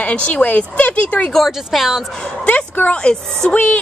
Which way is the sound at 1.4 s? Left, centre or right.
Centre.